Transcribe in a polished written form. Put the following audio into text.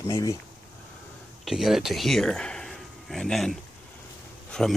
Maybe to get it to here, and then from